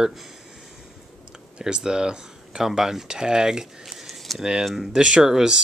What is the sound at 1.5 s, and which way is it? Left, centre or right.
Speech, centre.